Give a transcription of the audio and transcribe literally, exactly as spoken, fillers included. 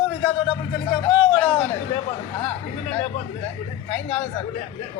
విద్యార్థుల డబ్బులు చెల్లించకపోవడం. టైం కాలేదు సార్.